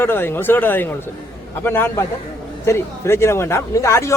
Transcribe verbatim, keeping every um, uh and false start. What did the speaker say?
சேடாதீங்க சேடாதீங்கன்னு சொல்லி. அப்போ நான் பார்த்தேன், சரி பிரச்சனை வேண்டாம், நீங்கள் அடி.